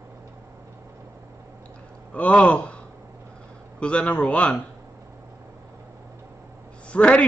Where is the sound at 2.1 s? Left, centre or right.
Centre.